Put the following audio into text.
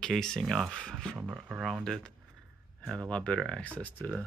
Casing off from around it, have a lot better access to the